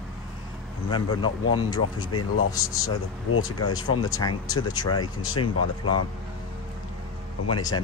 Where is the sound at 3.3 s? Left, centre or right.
Left.